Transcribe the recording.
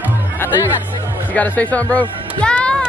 You got to say something, bro? Yeah.